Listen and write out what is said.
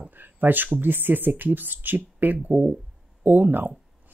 Vai descobrir se esse eclipse te pegou ou não.